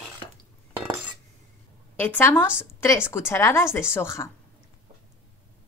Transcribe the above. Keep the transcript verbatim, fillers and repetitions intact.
Echamos tres cucharadas de soja.